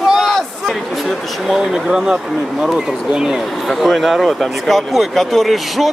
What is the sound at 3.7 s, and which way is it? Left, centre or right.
Speech, centre.